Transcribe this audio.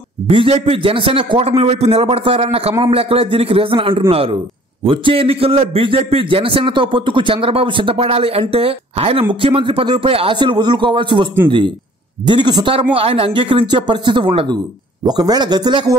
BJP Janasena కూటమి వైపు నిలబడతారన్న కమలం లెక్కలే దీనికి రీజన్ అంటున్నారు. వచ్చే ఎన్నికల్లో బీజేపీ జనసేనతో పొత్తుకు చంద్రబాబు సిద్ధపడాలి అంటే ఆయన ముఖ్యమంత్రి పదవిపై ఆశలు వదులుకోవాల్సి వస్తుంది. దీనికి సుతారము ఆయన అంగీకరించే పరిస్థితి ఉండదు. ఒకవేళ గతిలేక